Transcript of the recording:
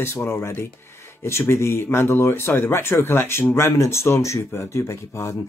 This one already. It should be the Mandalorian, sorry, the Retro Collection Remnant Stormtrooper. I do beg your pardon.